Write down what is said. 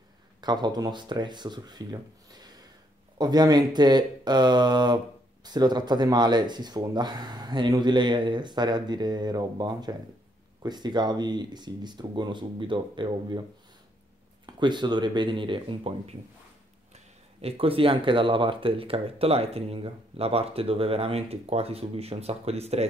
causato uno stress sul filo. Ovviamente se lo trattate male si sfonda, è inutile stare a dire roba, cioè questi cavi si distruggono subito, è ovvio. Questo dovrebbe tenere un po' in più. E così anche dalla parte del cavetto Lightning, la parte dove veramente qua si subisce un sacco di stress.